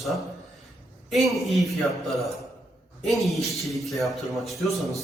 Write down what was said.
En iyi fiyatlara, en iyi işçilikle yaptırmak istiyorsanız.